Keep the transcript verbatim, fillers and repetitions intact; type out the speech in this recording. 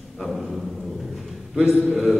Там, то есть, э,